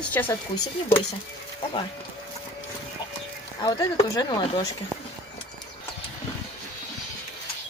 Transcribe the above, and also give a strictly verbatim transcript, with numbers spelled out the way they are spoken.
Сейчас откусит, не бойся. Опа. А вот этот уже на ладошке.